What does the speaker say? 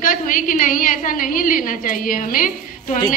दिक्कत हुई कि नहीं, ऐसा नहीं लेना चाहिए हमें, तो हमने।